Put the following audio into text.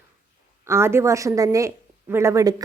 ആദ്യ വർഷം തന്നെ വിളവെടുക്കാം.